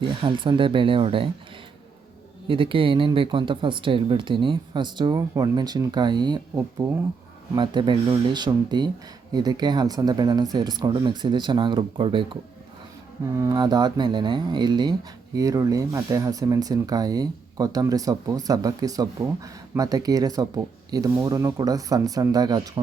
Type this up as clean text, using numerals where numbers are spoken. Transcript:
ಅಲಸಂದೆ ಬೇಳೆ ವಡೆ. ಇದಕ್ಕೆ ಏನೇನು ಬೇಕು ಅಂತ ಫಸ್ಟ್ ಹೇಳ್ಬಿಡ್ತೀನಿ. ಫಸ್ಟು ಒಣಮೆಣ್ಸಿನ್ಕಾಯಿ, ಉಪ್ಪು ಮತ್ತು ಬೆಳ್ಳುಳ್ಳಿ, ಶುಂಠಿ. ಇದಕ್ಕೆ ಅಲಸಂದೆ ಬೇಳೆನ ಸೇರಿಸ್ಕೊಂಡು ಮಿಕ್ಸಿಲಿ ಚೆನ್ನಾಗಿ ರುಬ್ಕೊಳ್ಬೇಕು. ಅದಾದಮೇಲೆ ಇಲ್ಲಿ ಈರುಳ್ಳಿ ಮತ್ತು ಹಸಿಮೆಣಸಿನ್ಕಾಯಿ, ಕೊತ್ತಂಬರಿ ಸೊಪ್ಪು, ಸಬ್ಬಕ್ಕಿ ಸೊಪ್ಪು ಮತ್ತು ಕೀರೆ ಸೊಪ್ಪು, ಇದು ಮೂರೂ ಕೂಡ ಸಣ್ಣ ಸಣ್ಣದಾಗಿ ಹಚ್ಕೊಂಡು.